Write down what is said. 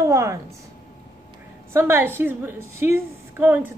Wands. Somebody, she's going to